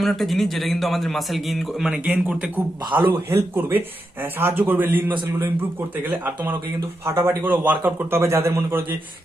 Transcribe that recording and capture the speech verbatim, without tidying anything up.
এমন একটা জিনিস যেটা কিন্তু আমাদের মাসেল গেইন মানে গেইন করতে খুব ভালো হেল্প করবে, আহ, সাহায্য করবে লিন মাসেলগুলো ইমপ্রুভ করতে গেলে। আর তোমার ওকে কিন্তু ফাটাফাটি করে ওয়ার্কআউট করতে হবে। যাদের মনে করো যে।